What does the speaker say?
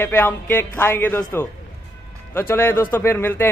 पे हम केक खाएंगे दोस्तों। तो चलो दोस्तों फिर मिलते हैं।